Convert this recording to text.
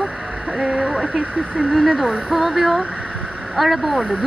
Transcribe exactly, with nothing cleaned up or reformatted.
E, o Efes Kilisesi'nin önüne doğru kovalıyor. Araba orada.